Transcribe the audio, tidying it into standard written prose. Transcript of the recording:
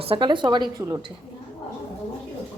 বর্ষাকালে সবারই চুল ওঠে।